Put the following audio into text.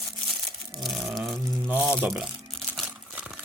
No dobra.